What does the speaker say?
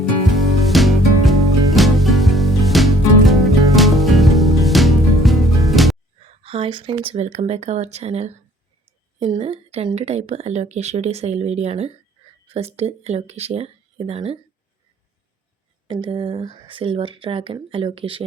Hi friends, welcome back our channel. ഇന്ന് രണ്ട് type അലോക്കേഷ്യയുടെ sale video ആണ്. ഫസ്റ്റ് അലോക്കേഷ്യ ഇതാണ്. ഇത് സിൽവർ ഡ്രാഗൺ അലോക്കേഷ്യ.